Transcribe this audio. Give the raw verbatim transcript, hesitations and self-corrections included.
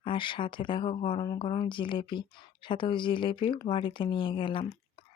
আর সাথে দেখো গরম গরম জিলেপি, সাথে ওই জিলেপিও বাড়িতে নিয়ে গেলাম।